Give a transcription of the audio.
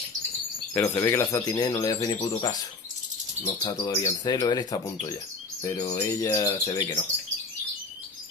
Pero se ve que la Satiné no le hace ni puto caso. No está todavía en celo, él está a punto ya. Pero ella se ve que no.